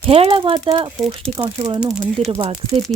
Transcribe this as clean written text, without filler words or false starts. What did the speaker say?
ಹೇರಳವಾದ ಪೌಷ್ಟಿಕಾಂಶಗಳನ್ನು ಹೊಂದಿರುವ ಅಗಸೆ.